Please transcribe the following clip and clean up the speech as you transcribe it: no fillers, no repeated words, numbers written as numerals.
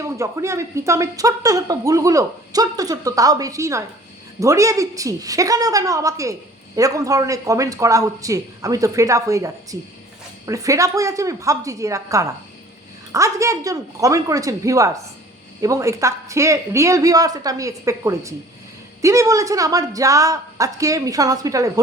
এবং যখনই আমি প্রীতমের ছোট্ট ছোট্ট ভুলগুলো, ছোট্ট ছোট্ট, তাও বেশি নয়, ধরিয়ে দিচ্ছি, সেখানেও কেন আমাকে এরকম ধরনের কমেন্টস করা হচ্ছে? আমি তো ফেড আপ হয়ে যাচ্ছি, মানে ফেড আপ হয়ে যাচ্ছি। আমি ভাবছি যে এরা কারা। আজকে একজন কমেন্ট করেছেন ভিউয়ার্স, এবং তার সে রিয়েল ভিউয়ার্স, এটা আমি এক্সপেক্ট করেছি। তিনি বলেছেন, আমার যা আজকে মিশন হসপিটালে।